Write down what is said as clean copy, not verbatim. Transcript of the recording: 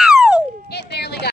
It barely got.